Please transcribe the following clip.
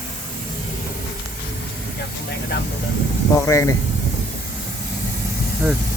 จับตรงไหนก็ดำตรงนั้น ออกแรงดิ เออ